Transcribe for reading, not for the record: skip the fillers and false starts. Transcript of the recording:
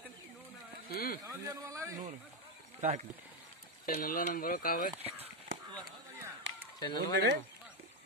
Channel number का है? Channel.